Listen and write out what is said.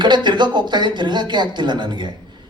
ಕಡೆ ತಿರ್ಗಕ್ಕೆ ಹೋಗ್ತಾ ಇದ್ದೀನಿ, ತಿರ್ಗಕ್ಕೆ ಆಗ್ತಿಲ್ಲ ನನಗೆ.